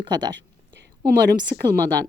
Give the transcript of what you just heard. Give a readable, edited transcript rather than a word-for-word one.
Kadar. Umarım sıkılmadan.